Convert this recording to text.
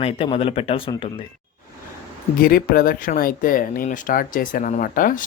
అయితే మొదలు పెట్టాల్సి ఉంటుంది. గిరి ప్రదక్షిణ అయితే నేను స్టార్ట్ చేశాను అనమాట.